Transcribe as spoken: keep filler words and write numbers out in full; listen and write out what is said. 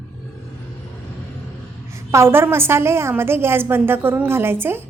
Powder मसाले यामध्ये gas बंद करून घालायचे.